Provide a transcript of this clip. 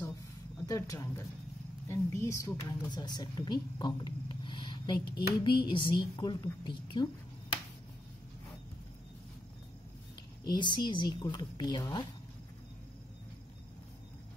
Of other triangle, then these two triangles are said to be congruent. Like AB is equal to PQ, AC is equal to PR,